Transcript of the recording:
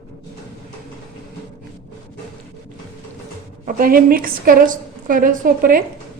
आता हे मिक्स करस तोपर्यंत.